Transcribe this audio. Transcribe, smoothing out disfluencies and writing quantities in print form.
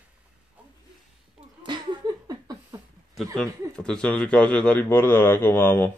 Teď jsem říkal, že je tady bordel, jako mámo.